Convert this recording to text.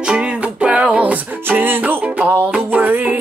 Jingle bells, jingle all the way.